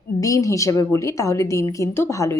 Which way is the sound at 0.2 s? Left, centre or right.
Left.